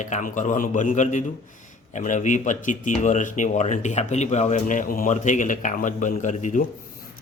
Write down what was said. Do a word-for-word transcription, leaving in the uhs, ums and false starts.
કામ કરવાનું બંધ કરી દીધું. એમણે વીસ પચીસ ત્રીસ વર્ષની વોરંટી આપેલી, પણ હવે એમને ઉંમર થઈ ગઈ એટલે કામ જ બંધ કરી દીધું.